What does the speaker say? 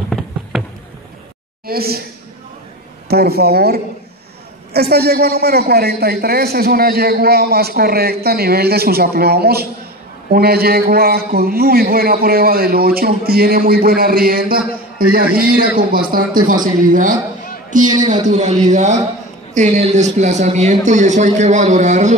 Por favor. Esta yegua número 43 es una yegua más correcta a nivel de sus aplomos. Una yegua con muy buena prueba del 8, tiene muy buena rienda, ella gira con bastante facilidad, tiene naturalidad en el desplazamiento y eso hay que valorarlo.